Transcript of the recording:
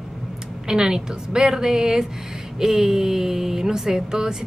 Enanitos Verdes, no sé, todo ese